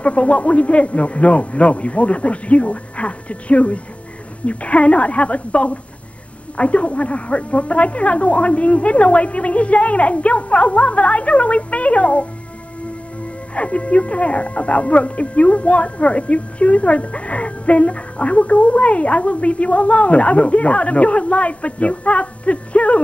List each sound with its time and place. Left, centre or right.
0.0 s speech: left
13.6 s speech: left